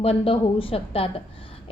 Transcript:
बंद होऊ शकतात.